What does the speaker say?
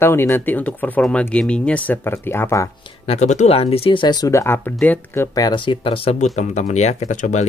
Tahu nih nanti untuk performa gamingnya seperti apa. Nah, kebetulan di sini saya sudah update ke versi tersebut teman-teman ya. Kita coba